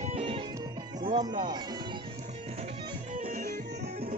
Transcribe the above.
Suam na.